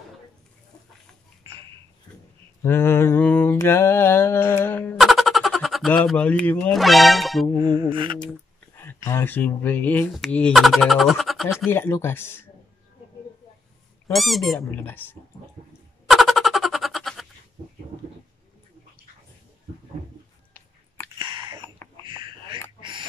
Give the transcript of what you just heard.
Ano na, nabaliwan ako. Ang simple. Tapos dila, Lucas. Labas mo dila mo, labas.